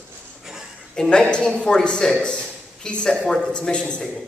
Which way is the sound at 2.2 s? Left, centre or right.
Left.